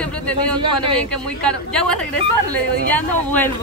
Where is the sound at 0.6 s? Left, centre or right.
Centre.